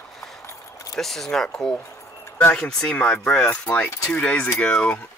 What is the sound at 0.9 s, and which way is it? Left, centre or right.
Speech, centre.